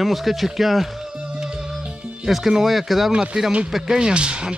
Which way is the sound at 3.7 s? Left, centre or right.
Centre.